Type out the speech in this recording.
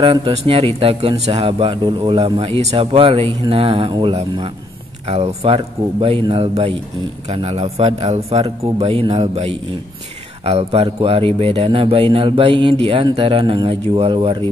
Parantos nyaritakeun saha ba'dul ulama sapalihna ulama al farqu bainal bai'i kana lafad al farqu bainal bai'i. Al farqu ari bedana bainal bai'i di antara ngajual.